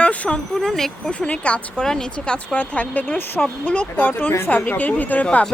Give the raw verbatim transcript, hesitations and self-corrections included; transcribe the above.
সম্পূর্ণ নেক পোর্শনে কাজ করা, নিচে কাজ করা থাকবে। এগুলো সবগুলো কটন ফ্যাব্রিকের ভিতরে পাবে।